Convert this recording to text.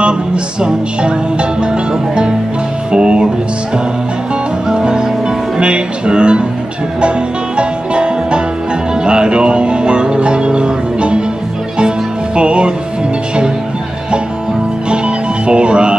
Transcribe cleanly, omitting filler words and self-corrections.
The sunshine, for its sky may turn to gray. And I don't worry for the future, for I.